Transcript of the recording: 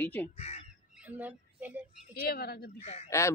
چ۔ میں پہلے۔ ایہہ آوارہ گردی کردا۔ ایہہ۔